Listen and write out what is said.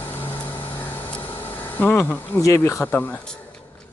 ये भी ख़त्म है।